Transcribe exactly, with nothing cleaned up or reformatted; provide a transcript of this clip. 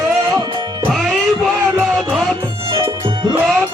ভাই বড় ধন।